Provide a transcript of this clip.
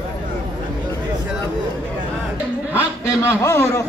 حق مها رو.